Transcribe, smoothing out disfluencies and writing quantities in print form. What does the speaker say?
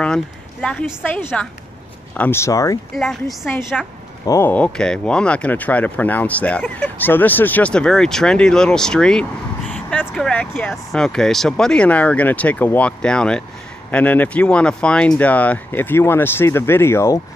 On? La rue Saint-Jean. I'm sorry? La rue Saint-Jean. Oh, okay. Well, I'm not going to try to pronounce that. So this is just a very trendy little street? That's correct, yes. Okay, so Buddy and I are going to take a walk down it. And then if you want to find, if you want to see the video,